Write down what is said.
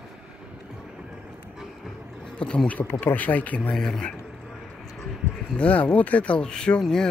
Потому что попрошайки, наверное. Да, вот это вот все не.